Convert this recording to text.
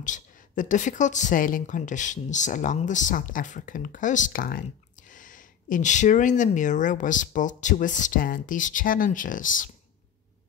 The difficult sailing conditions along the South African coastline, ensuring the Mura was built to withstand these challenges.